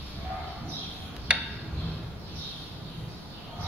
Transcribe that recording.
(no speech)